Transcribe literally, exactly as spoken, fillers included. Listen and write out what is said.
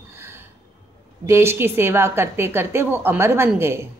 देश की सेवा करते करते वो अमर बन गए।